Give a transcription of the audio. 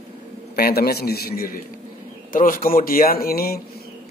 Phantomnya sendiri-sendiri. Terus kemudian ini.